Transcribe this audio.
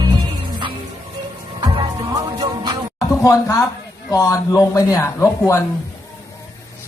ทุกคนครับก่อนลงไปเนี่ยรบกวน